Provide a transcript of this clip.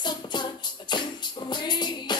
Some time to realize.